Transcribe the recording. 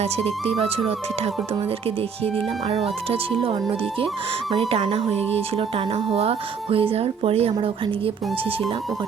আছে, দেখতেই পাচ্ছ রথের ঠাকুর তোমাদেরকে দেখিয়ে দিলাম। আর রথটা ছিল অন্যদিকে, মানে টানা হয়ে গিয়েছিল। টানা হয়ে যাওয়ার পরেই আমরা ওখানে গিয়ে পৌঁছেছিলাম।